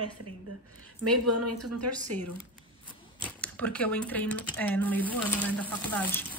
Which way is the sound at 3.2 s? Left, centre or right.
Centre.